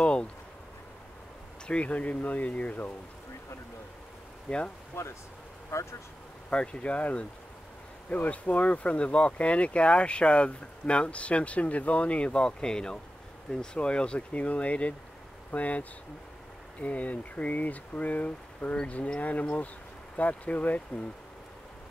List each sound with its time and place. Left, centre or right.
0.0 s a sound: left
1.7 s speech: left
4.5 s speech: left
5.0 s speech: left
6.5 s speech: left